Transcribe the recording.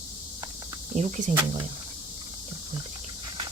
이렇게 생긴 거예요. 보여드릴게요.